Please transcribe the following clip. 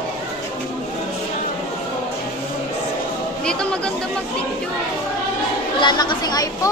Dito maganda mag-picture. Wala na kasing iPhone.